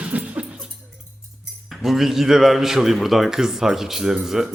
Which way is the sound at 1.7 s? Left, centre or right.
Centre.